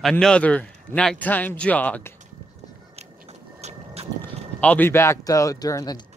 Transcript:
Another nighttime jog. I'll be back though during the